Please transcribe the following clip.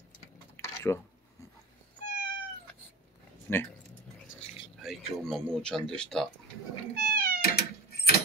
こんにちは。ね。はい、今日もむーちゃんでした。